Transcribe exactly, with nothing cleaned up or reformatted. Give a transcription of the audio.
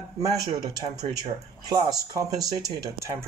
Measured temperature plus compensated temperature.